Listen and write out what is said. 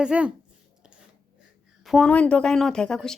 છે. ફોન હોય ને તો કાંઈ ન થાય, કા ખુશી?